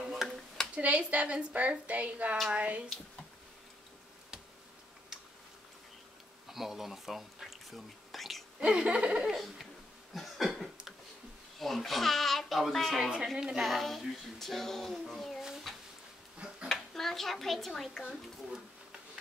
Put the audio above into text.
Today's Devin's birthday, you guys. I'm all on the phone. You feel me? Thank you. On the phone. Happy I was just on Turn in the back. YouTube channel on the phone. Mom, can I pray to Michael?